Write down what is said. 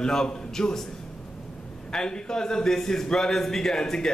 Loved Joseph. And because of this, his brothers began to get